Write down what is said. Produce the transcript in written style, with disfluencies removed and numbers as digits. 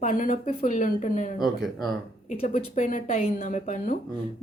పన్ను నొప్పి ఫుల్ ఉంటున్నాను. ఓకే. ఇట్లా పుచ్చిపోయినట్టు అయింది ఆమె పన్ను.